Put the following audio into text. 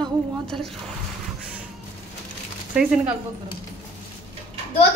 वहाँ चले, सही से निकाल, बंद करो। दो।